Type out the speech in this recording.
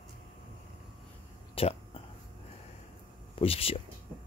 자, 보십시오.